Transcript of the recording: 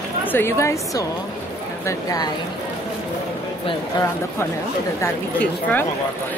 So you guys saw the guy, well, around the corner that we came from.